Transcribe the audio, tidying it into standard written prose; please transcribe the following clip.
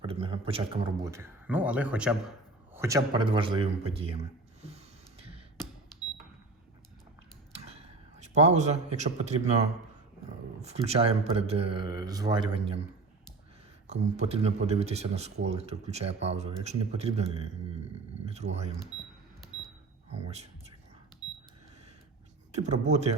Перед початком роботи. Ну, але хоча б перед важливими подіями. Ось пауза, якщо потрібно, включаємо перед зварюванням. Кому потрібно подивитися на сколи, то включає паузу. Якщо не потрібно, не трогаємо. Ось. Тип роботи.